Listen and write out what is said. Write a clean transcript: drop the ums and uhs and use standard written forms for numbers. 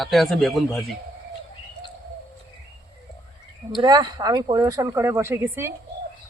সাথে আছে বেগুন ভাজি। বন্ধুরা, আমি পরিবেশন করে বসে গেছি।